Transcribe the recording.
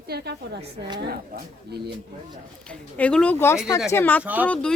কাপড় আছে। এগুলো গজ থাকছে মাত্র।